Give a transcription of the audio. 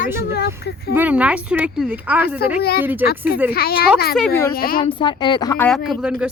Bölümler süreklilik arz ederek gelecek. Sizleri çok seviyoruz. Efendim sen evet, ayakkabılarını göster.